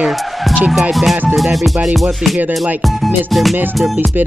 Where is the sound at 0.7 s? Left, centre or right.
Centre.